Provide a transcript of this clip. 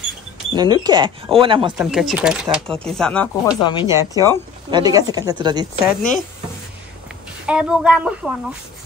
Nönüke? Ó, nem hoztam ki a csipesztartót, Liza. Na, akkor hozom mindjárt, jó? Addig ezeket le tudod itt szedni. Elbogám most vannak.